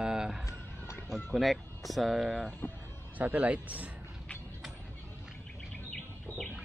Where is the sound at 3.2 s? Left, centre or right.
Right.